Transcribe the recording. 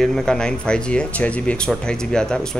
Realme का 9 5G है, 6 GB 128 GB आता है, उसमें।